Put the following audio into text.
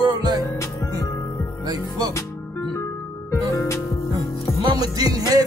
World like fuck. Mama didn't have.